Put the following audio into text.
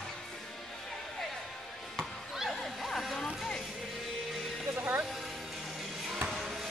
Good, yeah, doing okay. Does it hurt?